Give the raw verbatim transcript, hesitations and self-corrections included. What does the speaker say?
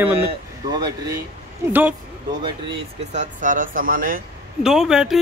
दो बैटरी, दो दो बैटरी, इसके साथ सारा सामान है। दो बैटरी।